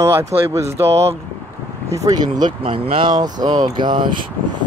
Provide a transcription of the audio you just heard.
I played with his dog. He freaking licked my mouth. Oh, gosh.